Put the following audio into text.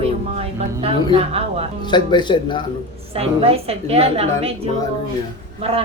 Yung mga ibang tao naawa. Side by side na ano. Side by side, kaya lang medyo mga ano niya. Marami.